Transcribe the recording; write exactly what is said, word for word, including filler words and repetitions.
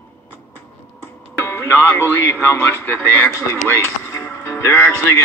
Not believe how much that they actually waste. They're actually gonna.